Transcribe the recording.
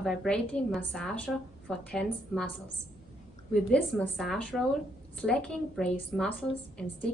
Vibrating massager for tense muscles. With this massage roll, slacking braced muscles and